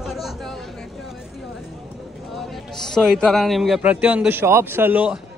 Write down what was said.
So ಈ ಥರ ನಿಮಗೆ ಪ್ರತಿಯೊಂದು ಶಾಪ್ಸಲ್ಲೂ.